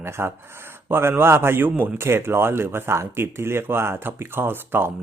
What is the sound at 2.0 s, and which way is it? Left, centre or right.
Speech, right.